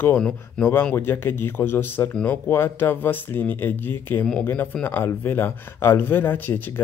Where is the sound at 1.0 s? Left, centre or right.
Left.